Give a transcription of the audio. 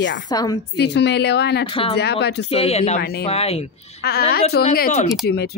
Something. Si tumeelewana tuje hapa tusolve maneno. Fine. Ah, tuongee tu kitu.